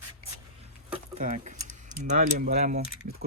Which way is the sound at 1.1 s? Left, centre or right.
Right.